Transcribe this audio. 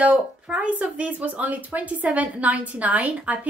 So price of this was only $27.99. I